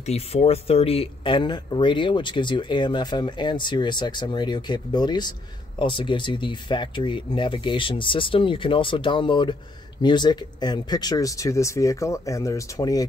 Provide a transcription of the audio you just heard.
The 430N radio, which gives you AM, FM, and Sirius XM radio capabilities. Also gives you the factory navigation system. You can also download music and pictures to this vehicle, and there's 28